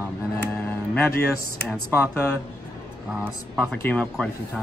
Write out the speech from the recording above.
And then Magius and Spatha. Spatha came up quite a few times.